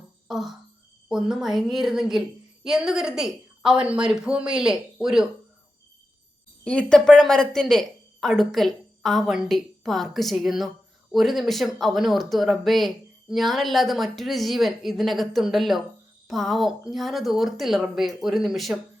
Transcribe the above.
ആ, ഒന്ന് മയങ്ങിയിരുന്നെങ്കിൽ എന്ന് കരുതി അവൻ മരുഭൂമിയിലെ ഒരു ഈത്തപ്പഴ മരത്തിന്റെ അടുക്കൽ ആ വണ്ടി പാർക്ക് ചെയ്യുന്നു. ഒരു നിമിഷം അവൻ ഓർത്തു, റബ്ബേ, ഞാനല്ലാതെ മറ്റൊരു ജീവൻ ഇതിനകത്തുണ്ടല്ലോ, പാവം, ഞാനത് ഓർത്തില്ല റബ്ബേ ഒരു നിമിഷം.